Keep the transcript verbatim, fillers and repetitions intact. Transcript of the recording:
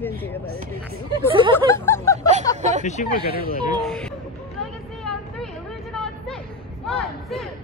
Didn't do your letter, did you? Did she forget her letter? Legacy on three, illusion on six. One, two.